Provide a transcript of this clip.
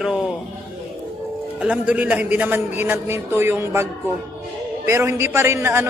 Pero alhamdulillah, hindi naman ginanito yung bag ko. Pero hindi pa rin na ano.